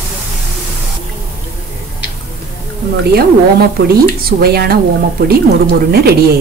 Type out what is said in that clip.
நம்மளுடைய ஓமப்பொடி, சுவையான ஓமப்பொடி மொறுமொறுன்னு ரெடி ஆயிடுச்சு.